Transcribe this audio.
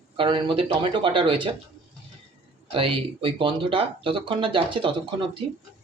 কারণ এর মধ্যে টমেটো বাটা রয়েছে, তাই ওই গন্ধটা যতক্ষণ না যাচ্ছে ততক্ষণ অবধি।